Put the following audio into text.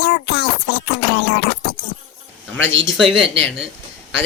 Hello guys, welcome to Lord of the Game. നമ്മളെ GT 5 തന്നെയാണ്. അത്.